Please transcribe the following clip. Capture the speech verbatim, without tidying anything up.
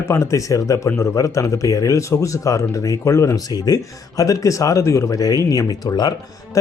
யாழ்ப்பாணத்தை சேர்ந்த பெண்ணொருவர் தனது பெயரில் சொகுசு கார் ஒன்றினை கொள்வனம் செய்து அதற்கு சாரதி ஒருவரை நியமித்துள்ளார்.